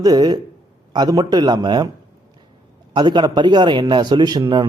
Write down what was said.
அது மட்டும் இல்லாமல் அதுக்கான பரிகாரம் என்ன, சொல்யூஷன்.